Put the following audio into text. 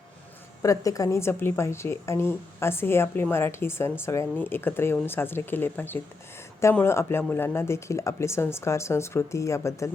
प्रत्येकाने जपली पाहिजे आणि असे हे आपले मराठी सण सगळ्यांनी एकत्र येऊन साजरे केले पाहिजेत. त्यामुळं आपल्या मुलांना देखील आपले संस्कार, संस्कृती याबद्दल.